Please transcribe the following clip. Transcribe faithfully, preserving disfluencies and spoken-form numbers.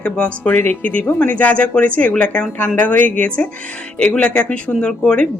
Box করে রেখে দিব। মানে যা যা করেছে এগুলাকে এখন ঠান্ডা হয়ে গিয়েছে, এগুলাকে এখন সুন্দর করে।